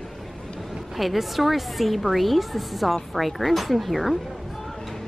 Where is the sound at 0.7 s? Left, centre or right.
Centre.